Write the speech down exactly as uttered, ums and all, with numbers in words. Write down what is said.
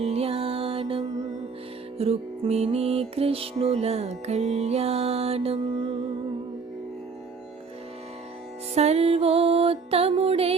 కళ్యాణం, రుక్మిణీ కృష్ణుల కళ్యాణం. సర్వోత్తముడే.